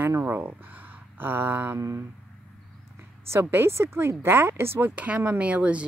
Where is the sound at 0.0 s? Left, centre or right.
Right.